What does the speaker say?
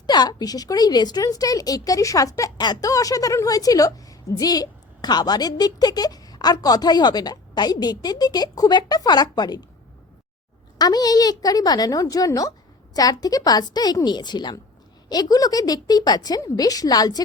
বিশেষ করে এই restaurant style egg কারির স্বাদটা এত অসাধারণ হয়েছিল যে খাবারের দিক থেকে আর কথাই হবে না, তাই দেখতে দিকে খুব একটা ফারাক পড়েনি। আমি এই এগ কারি বানানোর জন্য 4 থেকে 5টা এগ নিয়েছিলাম। এগুলোকে দেখতেই পাচ্ছেন বেশ লালচে।